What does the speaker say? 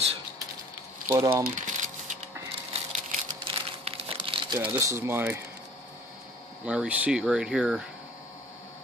But yeah, this is my receipt right here.